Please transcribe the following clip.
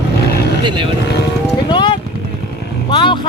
ติดเลยวะ พี่นุช ว้าว